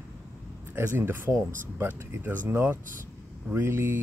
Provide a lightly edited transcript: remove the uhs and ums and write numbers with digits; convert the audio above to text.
as in the forms, but it does not really